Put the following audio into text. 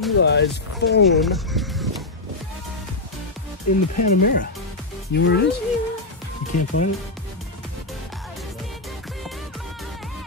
Eli's phone in the Panamera. You know where it is? You can't find it?